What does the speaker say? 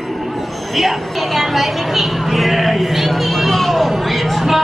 Yeah. Again, right, Mickey? Yeah. Mickey. No, it's not.